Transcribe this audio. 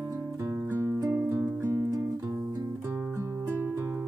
(no speech)